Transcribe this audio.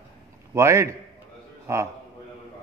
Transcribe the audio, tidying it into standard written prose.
Wide. हाँ।